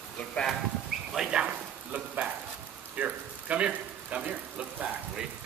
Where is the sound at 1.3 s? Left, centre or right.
Centre.